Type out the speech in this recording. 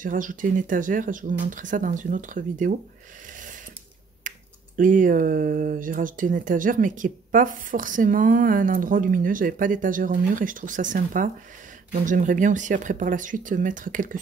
J'ai rajouté une étagère, je vous montrerai ça dans une autre vidéo. Et j'ai rajouté une étagère, mais qui n'est pas forcément un endroit lumineux. J'avais pas d'étagère au mur et je trouve ça sympa. Donc j'aimerais bien aussi après par la suite mettre quelques